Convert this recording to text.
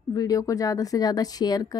Video को ज़्यादा से ज़्यादा शेयर कर।